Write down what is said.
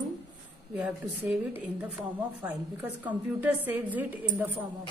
We have to save it in the form of file because computer saves it in the form of.